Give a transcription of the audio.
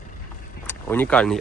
Унікальний.